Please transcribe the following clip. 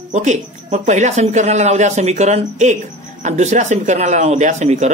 Okay, मग पहिल्या समीकरणाला नाव द्या समीकरण 1 आणि दुसऱ्या समीकरणाला नाव द्या समीकरण.